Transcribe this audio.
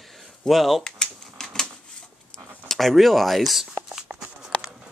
Well, I realize.